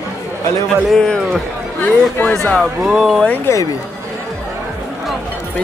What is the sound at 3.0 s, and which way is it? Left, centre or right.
Speech, centre.